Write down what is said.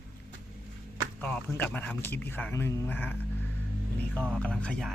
ก็เพิ่งกลับมาทำคลิปอีกครั้งหนึ่งนะฮะ วันนี้ก็กำลังขยาย